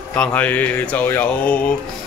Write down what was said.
但係就有。